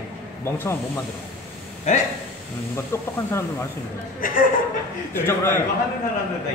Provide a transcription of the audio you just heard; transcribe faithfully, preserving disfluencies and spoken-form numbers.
멍청하면 못 만들어. 에? 음, 이거 똑똑한 사람들만 할 수 있는 거야. 진짜 그래. 이거 하는 사람들 다.